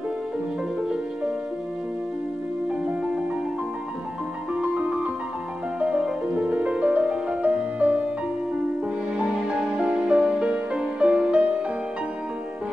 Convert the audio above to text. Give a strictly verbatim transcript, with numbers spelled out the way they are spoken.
(no speech)